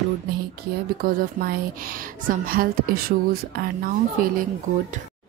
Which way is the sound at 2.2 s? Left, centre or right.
Right.